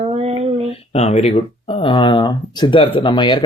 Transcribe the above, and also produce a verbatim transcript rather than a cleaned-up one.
ஆ, very good Siddharth. நம்ம ஏற்கனவே.